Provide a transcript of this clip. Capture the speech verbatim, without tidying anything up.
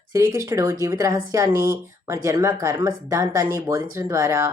శ్రీకృష్ణుడు జీవిత రహస్యాన్ని, మన జన్మ కర్మ సిద్ధాంతాన్ని బోధించడం ద్వారా.